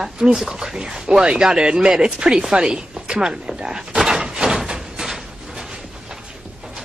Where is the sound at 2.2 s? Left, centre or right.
Centre.